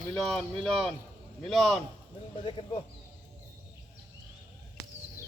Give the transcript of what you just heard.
মিলন মিলন মিলন। দেখেন গো।